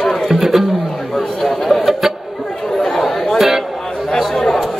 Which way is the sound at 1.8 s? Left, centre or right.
Centre.